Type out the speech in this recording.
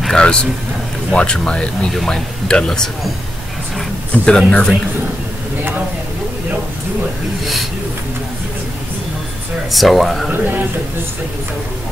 Guy was watching me do my deadlifts. A bit unnerving. So,